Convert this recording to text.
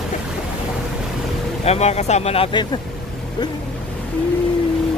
Ay, mga kasama natin.